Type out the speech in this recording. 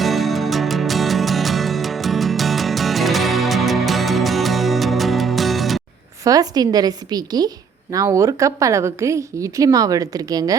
First இந்த ரெசிபிக்கு நான் 1 கப் அளவுக்கு இட்லி மாவு எடுத்திருக்கேங்க.